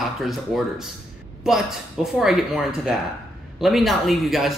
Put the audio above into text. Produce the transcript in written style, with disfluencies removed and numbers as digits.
Doctor's orders. But before I get more into that, let me not leave you guys.